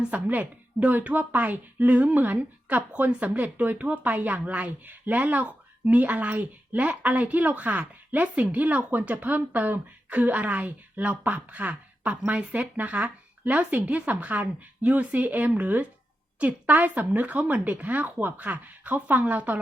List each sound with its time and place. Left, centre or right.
0.0 s speech: right